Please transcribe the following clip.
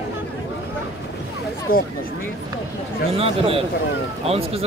Стоп нажми. Не надо, наверное. А он сказал.